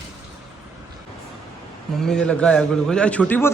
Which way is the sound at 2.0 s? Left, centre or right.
Centre.